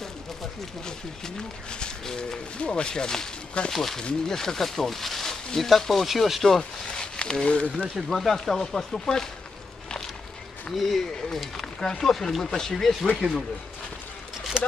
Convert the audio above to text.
Запаслись на большую семью, ну, овощами, картофель, несколько тонн. И так получилось, что значит, вода стала поступать, и картофель мы почти весь выкинули.